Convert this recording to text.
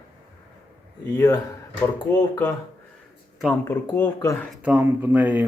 Є парковка, там парковка, там в неї.